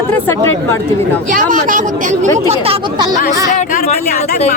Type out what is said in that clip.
ಸೆಟ್ರೇಟ್ ಮಾಡ್ತೀವಿ ನಾವು. ಯಾವಾಗ ಆಗುತ್ತೆ ಅಂತ ನಿಮ್ಗೆ ಗೊತ್ತಾಗುತ್ತಲ್ಲ. ಸರ್ಕಾರದಲ್ಲಿ ಆದಾಗ.